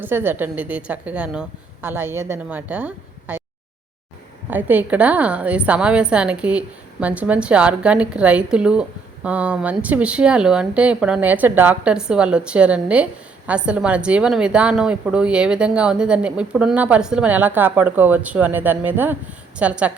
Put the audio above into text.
Exercise అటండి ఇది చక్కగాను అలా అయ్యేదనమాట. అయితే ఇక్కడ ఈ సమావేశానికి మంచి మంచి ఆర్గానిక్ రైతులు, మంచి విషయాలు అంటే ఇప్పుడు నేచర్ డాక్టర్స్ వాళ్ళు వచ్చారండి. అసలు మన జీవన విధానం ఇప్పుడు ఏ విధంగా ఉంది, దాన్ని ఇప్పుడున్న పరిస్థితులు మనం ఎలా కాపాడుకోవచ్చు అనే దాని మీద చాలా చక్కగా.